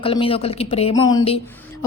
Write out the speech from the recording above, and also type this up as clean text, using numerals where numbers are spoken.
ఒకరి మీద ఒకరికి ప్రేమ ఉండి.